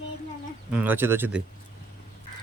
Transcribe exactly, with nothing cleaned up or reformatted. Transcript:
ఉమ్, వచ్చింది వచ్చింది.